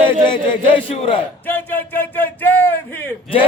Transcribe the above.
जय जय जय Shivray. जय जय जय जय जय Bhim. जय.